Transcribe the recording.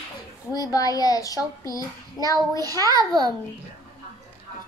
We buy at Shopee. Now we have them.